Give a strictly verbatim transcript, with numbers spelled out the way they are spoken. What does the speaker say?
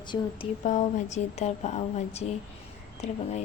होती पावभाजी, तर पावभाजी तर बघा.